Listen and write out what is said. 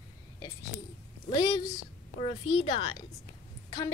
If he lives or if he dies. Comment.